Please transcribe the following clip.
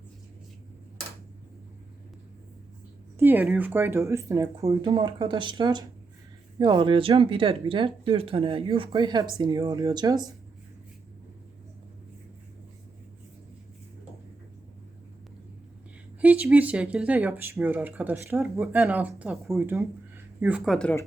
Diğer yufkayı da üstüne koydum arkadaşlar. Yağlayacağım birer birer 4 tane yufkayı hepsini yağlayacağız. Hiçbir şekilde yapışmıyor arkadaşlar. Bu en altta koyduğum yufkadır arkadaşlar.